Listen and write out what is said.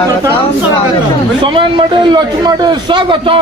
ସମାନ ମାଟି ଲକ୍ଷ୍ମୀ ମାଟି ସ୍ୱାଗତମ।